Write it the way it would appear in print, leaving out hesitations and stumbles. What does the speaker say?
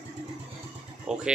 โอเค